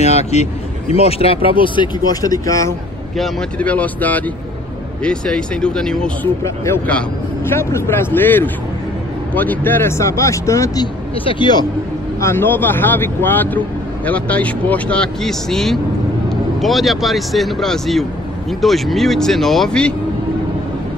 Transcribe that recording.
Aqui e mostrar para você que gosta de carro, que é amante de velocidade. Esse aí, sem dúvida nenhuma, o Supra é o carro. Já para os brasileiros, pode interessar bastante esse aqui, ó, a nova RAV4. Ela está exposta aqui sim. Pode aparecer no Brasil em 2019.